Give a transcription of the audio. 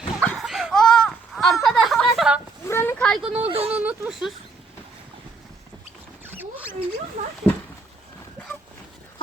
Arkadaşlar, buranın kaygan olduğunu unutmuşuz. Oğlum ölüyorum lan.